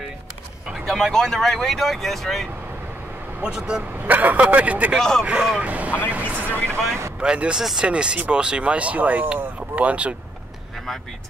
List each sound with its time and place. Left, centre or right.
0.7 s speech: centre
3.4 s speech: centre
4.0 s speech: right
4.9 s speech: centre
5.2 s speech: centre
7.2 s speech: centre